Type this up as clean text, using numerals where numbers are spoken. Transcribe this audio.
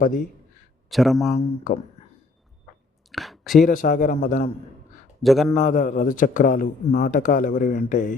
10 చరమాంకం. క్షీరసాగర మదనం, జగన్నాథ రథచక్రాలు నాటకాలు ఎవరివి అంటే?